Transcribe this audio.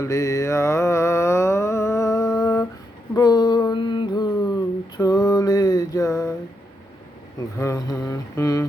বন্ধু চলে যায়।